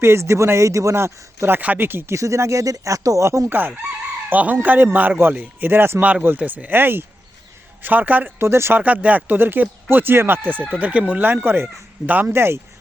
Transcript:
Page দিব না, এই দিব না, তোরা খাবি কি? কিছুদিন আগে এদের এত অহংকার, অহংকারে মার গলে, এদের আজ মার গলতেছে। এই সরকার, তোদের সরকার দেখ তোদেরকে পচিয়ে মারতেছে, তোদেরকে মূল্যায়ন করে, দাম দেয়।